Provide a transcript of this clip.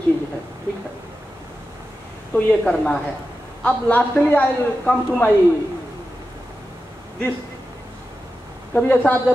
चीज है, ठीक है। तो ये करना है। अब lastly I will come to my this, कभी ऐसा।